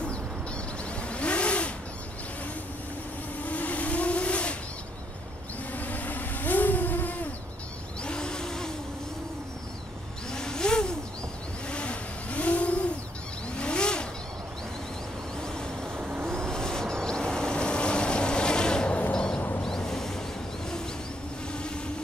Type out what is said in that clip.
(no speech)